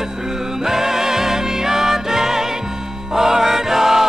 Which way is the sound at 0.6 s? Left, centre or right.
Centre.